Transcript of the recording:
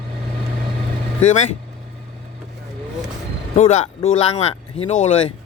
คือไหม ดูดอะดูลังอะฮีโน่เลย